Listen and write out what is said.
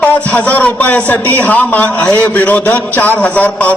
5,000 रुपयासाठी हे विरोधक 4,000 5.